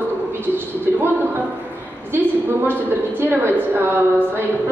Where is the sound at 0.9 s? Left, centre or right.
Right.